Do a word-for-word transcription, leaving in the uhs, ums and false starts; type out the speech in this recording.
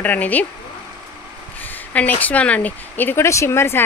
అనేది. And next one అండి, ఇది కూడా షిమ్మర్.